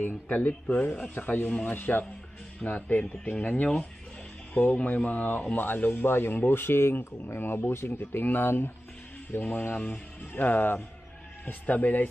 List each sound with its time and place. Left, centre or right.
0.0 s speech: left
4.7 s speech: left
8.0 s speech: left